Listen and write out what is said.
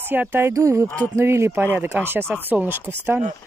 Я отойду, и вы тут навели порядок. А сейчас от солнышка встану.